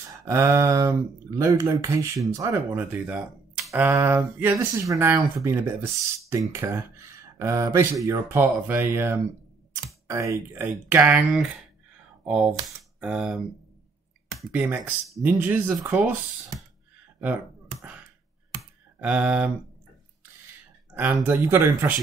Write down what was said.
Load locations. I don't want to do that. Yeah, this is renowned for being a bit of a stinker. Basically, you're a part of a gang of BMX ninjas, of course. And you've got to impress your